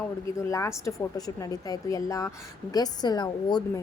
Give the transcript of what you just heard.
ಹುಡುಗಿದು last photoshoot ನಡೀತಾ ಇತ್ತು. ಎಲ್ಲ ಗೆಸ್ಟ್ಸ್ ಎಲ್ಲ ಹೋದ್ಮೇಲೆ.